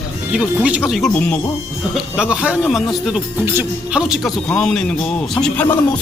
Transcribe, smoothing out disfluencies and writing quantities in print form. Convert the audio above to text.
이거 고깃집 가서 이걸 못 먹어? 나 그 하얀 년 만났을 때도 고깃집 한우집 가서 광화문에 있는 거 38만 원 먹었어.